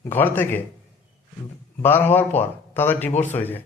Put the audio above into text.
ঘর থেকে বার হওয়ার পর তাদের ডিভোর্স হয়ে যায়।